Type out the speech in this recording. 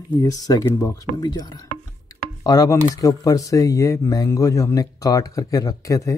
ये second box में भी जा रहा है। और अब हम इसके ऊपर से ये मैंगो जो हमने काट करके रखे थे।